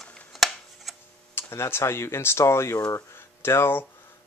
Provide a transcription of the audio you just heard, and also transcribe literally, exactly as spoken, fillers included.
And that's how you install your Dell.